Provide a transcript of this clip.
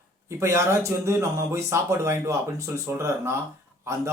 இப்போ யாராச்சும் வந்து நம்ம போய் சாப்பாடு வாங்கிட்டு வா அப்படின்னு சொல்லி சொல்கிறாருன்னா அந்த